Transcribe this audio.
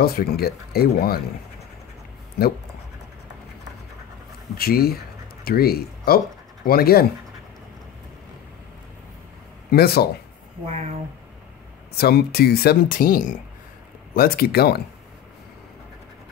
Else we can get? A1. Nope. G3. Oh, one again. Missile. Wow. So I'm to 17. Let's keep going.